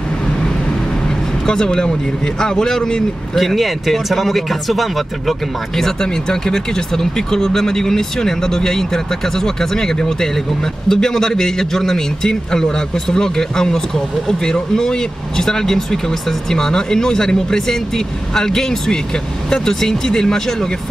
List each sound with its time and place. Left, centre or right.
1.4 s a man's voice: centre
3.3 s a man's voice: centre